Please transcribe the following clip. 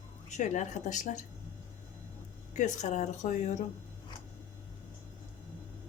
Şöyle arkadaşlar, göz kararı koyuyorum.